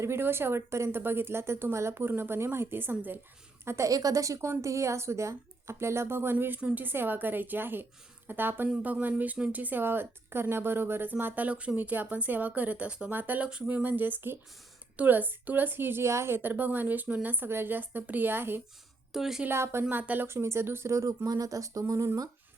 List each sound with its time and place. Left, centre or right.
0.0 s speech: right
3.6 s a woman's voice: right
3.8 s a woman's voice: right
19.1 s a woman's voice: centre
19.5 s speech: right
19.9 s speech: right
21.2 s speech: right